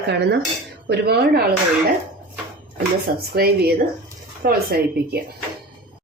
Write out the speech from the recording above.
കാണുന്ന ഒരുപാട് ആളുകളുണ്ട്. ഒന്ന് സബ്സ്ക്രൈബ് ചെയ്ത് പ്രോത്സാഹിപ്പിക്കുക.